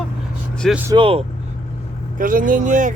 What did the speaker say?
Чи що? Каже, ні-ні.